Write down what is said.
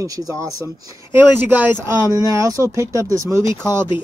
She's awesome. Anyways, you guys, and then I also picked up this movie called The